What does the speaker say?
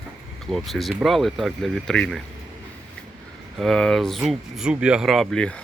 Хлопці зібрали так для вітрини. Зуб'я граблі.